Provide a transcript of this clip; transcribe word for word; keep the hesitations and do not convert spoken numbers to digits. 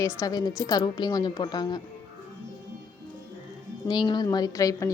டேஸ்ட்டாகவே இருந்துச்சு. கருவேப்பிலையும் கொஞ்சம் போட்டாங்க. நீங்களும் இது மாதிரி ட்ரை பண்ணி.